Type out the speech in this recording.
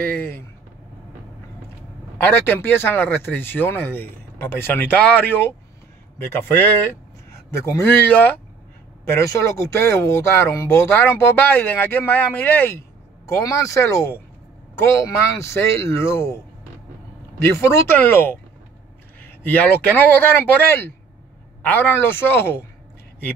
Ahora es que empiezan las restricciones de papel sanitario, de café, de comida. Pero eso es lo que ustedes votaron. Votaron por Biden aquí en Miami-Dade. Cómanselo. Cómanselo. Disfrútenlo. Y a los que no votaron por él, abran los ojos. Y